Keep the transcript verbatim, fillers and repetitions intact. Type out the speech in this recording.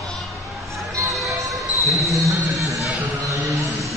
Jason Richardson, Upper Valley Aces.